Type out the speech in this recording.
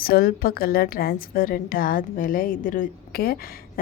ಸ್ವಲ್ಪ colour transparent ಆದಮೇಲೆ ಇದಕ್ಕೆ.